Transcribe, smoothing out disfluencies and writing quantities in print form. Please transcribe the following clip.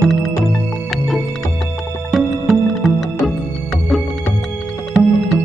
(no speech)